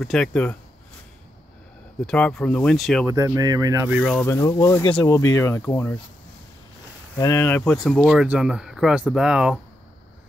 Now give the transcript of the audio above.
Protect the tarp from the windshield, but that may or may not be relevant. Well, I guess it will be here on the corners. And then I put some boards across the bow.